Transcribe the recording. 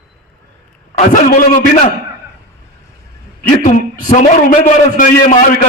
असंच बोलत होती ना की समोर उमेदवारच नाहीये महाविकास.